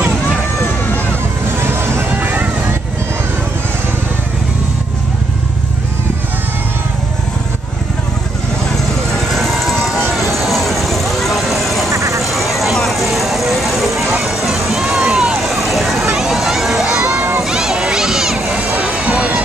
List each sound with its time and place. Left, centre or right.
1.6 s music: right
2.2 s vehicle: right
9.3 s vehicle: centre
9.9 s run: centre
10.4 s vehicle: centre
11.9 s quack: right
12.2 s vehicle: centre
14.2 s music: centre
15.0 s vehicle: centre
16.2 s a sound: centre
16.8 s crowd: centre
17.4 s a sound: centre
18.5 s vehicle: right